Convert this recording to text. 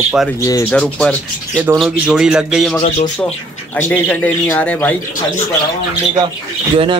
ऊपर, ये इधर ऊपर, ये दोनों की जोड़ी लग गई है। मगर दोस्तों अंडे शंडे नहीं आ रहे भाई, खाली पड़ा हुआ अंडे का जो है ना।